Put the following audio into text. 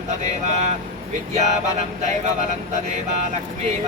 తదేవ విద్యాబలం దైవబలం తదేవ లక్ష్మీ.